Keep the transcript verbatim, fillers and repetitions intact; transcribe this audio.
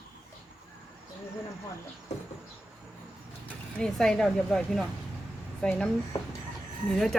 นี่คือน้ำร้อนจ้ะ นี่ใส่แล้วเรียบร้อยพี่น้อง ใส่น้ำ นี่เลยจ้ะ